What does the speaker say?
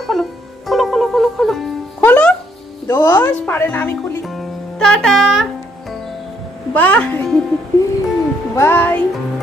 খোলো খোলো খোলো খোলো খোলো খোলো। দোষ পারে না, আমি খুলি। Tata, bye bye.